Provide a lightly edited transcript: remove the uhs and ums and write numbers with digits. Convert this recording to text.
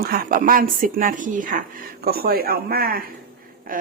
ค่ะ ประมาณ 10 นาทีค่ะ ก็ค่อยเอามา